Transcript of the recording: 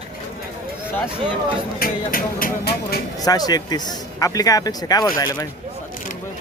631 रुपये, 51 रुपये मागू राहिले. 631. आपली काय अपेक्षा, काय भाव जायला पाहिजे? 700 रुपये.